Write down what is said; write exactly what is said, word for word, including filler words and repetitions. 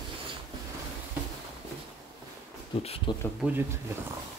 Тут что-то будет.